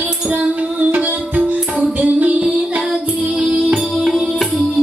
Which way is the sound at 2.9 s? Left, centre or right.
Right.